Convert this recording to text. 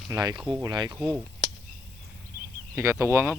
หลายคู่หลายคู่ นี่ก็ตวงครับ